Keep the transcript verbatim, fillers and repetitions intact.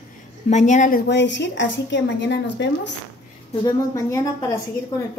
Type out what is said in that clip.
Mañana les voy a decir, así que mañana nos vemos. Nos vemos mañana para seguir con el